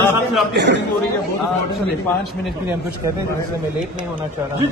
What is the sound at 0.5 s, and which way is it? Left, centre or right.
Speech, right.